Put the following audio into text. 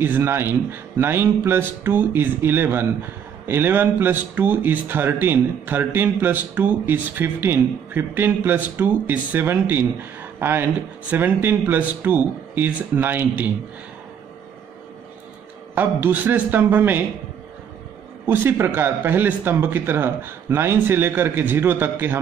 Is 9, 9 plus 2 is 11, 11 plus 2 is 13, 13 plus 2 is 15, 15 plus 2 is 17 and 17 plus 2 is 19। अब दूसरे स्तंभ में उसी प्रकार पहले स्तंभ की तरह 9 से लेकर के 0 तक के हम।